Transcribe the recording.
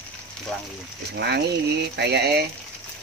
Nglangi. Wis nglangi iki peyeke.